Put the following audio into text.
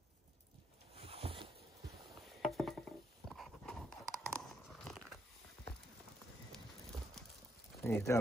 Niin, täällä.